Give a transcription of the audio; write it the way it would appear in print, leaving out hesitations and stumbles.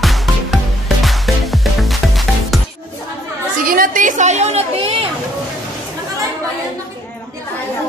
Sige na, te. Sayaw na, te.